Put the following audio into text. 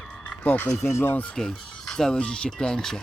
Popej z Elbląskiej, całe życie klęcie.